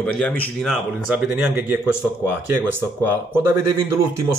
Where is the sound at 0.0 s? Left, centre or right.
Centre.